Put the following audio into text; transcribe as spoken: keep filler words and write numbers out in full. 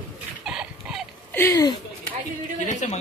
किधर से?